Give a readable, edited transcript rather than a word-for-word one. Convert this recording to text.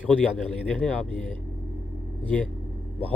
खुद ही आप देख लीजिए, देख लें आप ये। बहुत।